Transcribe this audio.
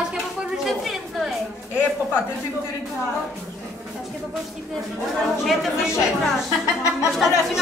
Acho que é para pôr os da frente, não é? É, papá, tentem meter em todo lado. Acho que é para pôr tipo da frente. Mete a frente atrás. Mas olha, afinal.